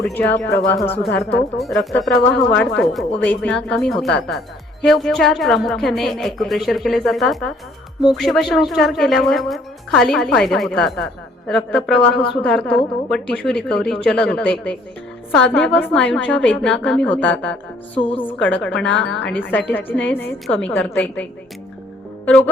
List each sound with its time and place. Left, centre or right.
0.0 s a woman's voice: centre
17.9 s a woman's voice: left
18.2 s a woman's voice: centre